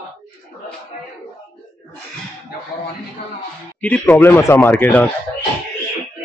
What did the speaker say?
कितें प्रॉब्लेम आसा मार्केटाक?